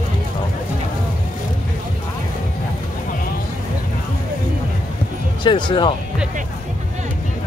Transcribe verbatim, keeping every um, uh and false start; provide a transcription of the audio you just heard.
好，现吃哈。对。